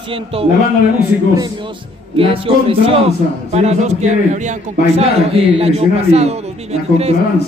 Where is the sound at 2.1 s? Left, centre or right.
Right.